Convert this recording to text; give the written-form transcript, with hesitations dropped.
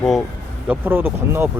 뭐 옆으로도 건너 볼.